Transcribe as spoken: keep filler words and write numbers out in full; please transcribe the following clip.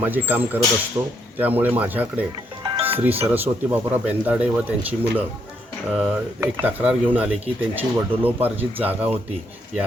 सामाजिक काम करत असतो, त्यामुळे माझ्याकडे श्री सरस्वती बापूराव बेंदाडे व त्यांची मुलं अ, एक तक्रार घेऊन आले की त्यांची वडिलोपार्जित जागा होती या.